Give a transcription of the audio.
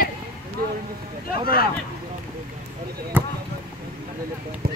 Over lang.